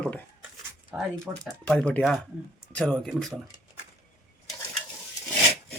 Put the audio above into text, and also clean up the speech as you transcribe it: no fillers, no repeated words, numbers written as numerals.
போட்டேன். பாதி போட்டேன். பாதி போட்டியா? சரி, ஓகே, மிக்ஸ் பண்ணு.